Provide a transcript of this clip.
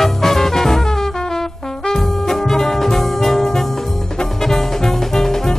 (no speech)